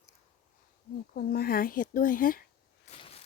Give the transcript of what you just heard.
มีคนมาหาเห็ดด้วยแฮะ